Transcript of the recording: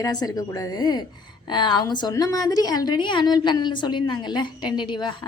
பேராசை இருக்கக்கூடாது. அவங்க சொன்ன மாதிரி ஆல்ரெடி ஆனுவல் பிளானில் சொல்லியிருந்தாங்கல்ல டென்டேட்டிவாக.